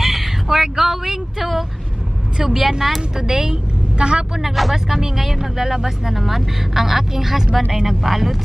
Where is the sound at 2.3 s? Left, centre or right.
Centre.